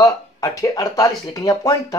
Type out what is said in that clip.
8 48, लेकिन यहाँ पॉइंट था।